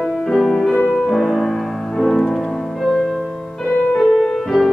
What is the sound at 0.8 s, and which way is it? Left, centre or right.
Music, centre.